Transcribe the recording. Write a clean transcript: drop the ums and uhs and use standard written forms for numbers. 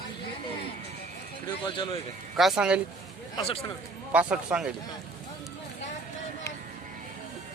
Video call चालू आहे का? काय सांगायली? 65 सांगा. 65 सांगायली.